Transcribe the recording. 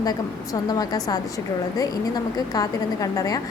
സ്വന്തമാക്കാൻ സാധിച്ചിട്ടുള്ളത്. ഇനി നമുക്ക് കാത്തിരുന്ന് കണ്ടറിയാം.